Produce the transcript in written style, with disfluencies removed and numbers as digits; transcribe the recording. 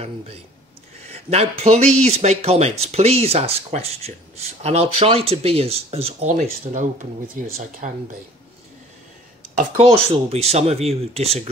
Be. Now, please make comments, please ask questions, and I'll try to be as honest and open with you as I can be. Of course, there will be some of you who disagree.